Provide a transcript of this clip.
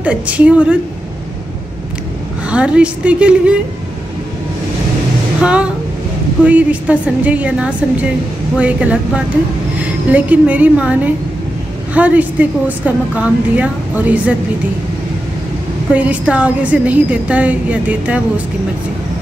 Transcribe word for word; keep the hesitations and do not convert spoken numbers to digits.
अच्छी औरत हर रिश्ते के लिए। हाँ, कोई रिश्ता समझे या ना समझे वो एक अलग बात है, लेकिन मेरी माँ ने हर रिश्ते को उसका मकाम दिया और इज़्ज़त भी दी। कोई रिश्ता आगे से नहीं देता है या देता है वो उसकी मर्ज़ी।